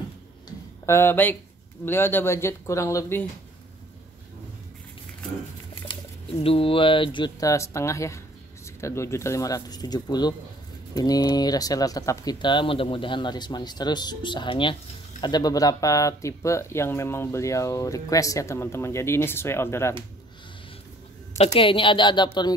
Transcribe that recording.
Baik, beliau ada budget kurang lebih 2,5 juta ya, sekitar 2.570.000. Ini reseller tetap kita, mudah-mudahan laris manis terus usahanya. Ada beberapa tipe yang memang beliau request ya teman-teman, jadi ini sesuai orderan. Oke, ini ada adaptor.